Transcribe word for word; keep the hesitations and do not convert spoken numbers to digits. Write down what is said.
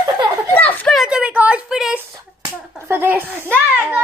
That's gonna do it, guys, for this. For this. No.